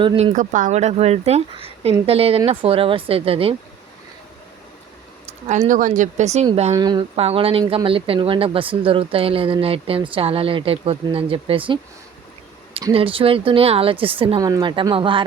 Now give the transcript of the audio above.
ఇంకా పాగోడకు వెళ్తే ఎంత లేదన్నా 4 అవర్స్ అవుతుంది. అందుకని చెప్పేసి పాగోడని ఇంకా మళ్ళీ పెనుగొండ బస్సులు దొరుకుతాయో లేదో, నైట్ టైమ్స్ చాలా లేట్ అయిపోతుందని చెప్పేసి నడిచి వెళ్తూనే ఆలోచిస్తున్నాం అనమాట. మా వారు.